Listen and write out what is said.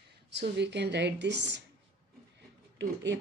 So we can write this 2a.